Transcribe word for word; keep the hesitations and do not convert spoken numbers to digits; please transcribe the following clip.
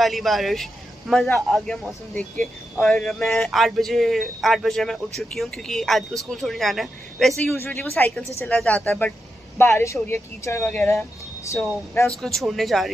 वाली बारिश, मज़ा आ गया मौसम देख के। और मैं आठ बजे आठ बजे मैं उठ चुकी हूँ क्योंकि आज को स्कूल छोड़ने जाना है। वैसे यूजुअली वो साइकिल से चला जाता है, बट बारिश हो रही है, कीचड़ वगैरह है, सो मैं उसको छोड़ने जा रही हूँ।